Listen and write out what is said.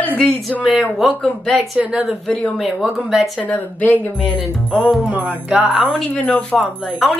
What is good, YouTube, man? Welcome back to another video, man. Welcome back to another banger, man. And oh my god, I don't even know if I'm like, I don't